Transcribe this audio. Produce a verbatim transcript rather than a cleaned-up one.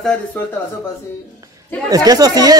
Y suelta la sopa así. Es que eso sí es.